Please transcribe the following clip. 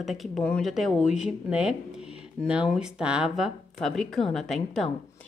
Tekbond até hoje, né, não estava fabricando até então.